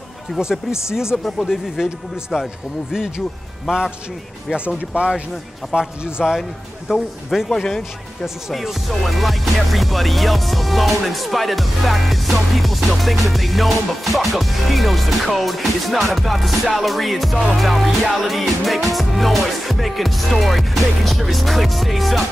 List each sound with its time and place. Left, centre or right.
0.4 s speech: centre
2.3 s speech: centre
3.7 s speech: centre
4.9 s a man's voice: right
6.9 s speech: centre
8.5 s music: centre